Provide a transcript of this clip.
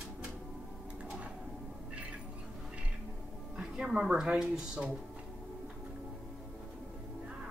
I can't remember how you use soap.